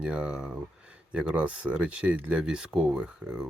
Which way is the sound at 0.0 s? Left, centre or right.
Centre.